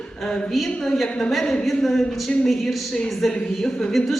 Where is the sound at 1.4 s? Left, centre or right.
Centre.